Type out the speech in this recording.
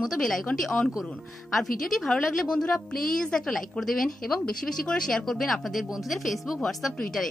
মতো বেল আইকনটি অন করুন। আর ভিডিওটি ভালো লাগলে বন্ধুরা প্লিজ একটা লাইক করে দেবেন এবং বেশি বেশি করে শেয়ার করবেন আপনাদের বন্ধুদের ফেসবুক, হোয়াটসঅ্যাপ, টুইটারে।